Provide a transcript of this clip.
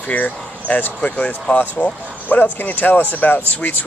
Here as quickly as possible. What else can you tell us about Sweet